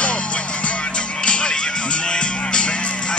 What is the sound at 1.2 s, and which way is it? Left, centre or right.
Music, left.